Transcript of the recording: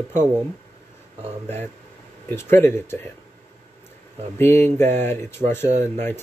Poem that is credited to him. Being that it's Russia in